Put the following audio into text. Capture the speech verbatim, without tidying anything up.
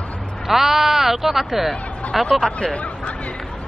아, 알 것 같아. 알 것 같아.